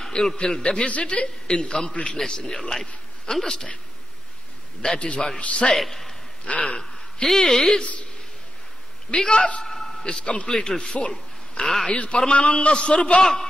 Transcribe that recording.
You will feel deficit, incompleteness in your life. Understand? That is what it said. He is, because he is completely full. He is Paramananda Swarupa.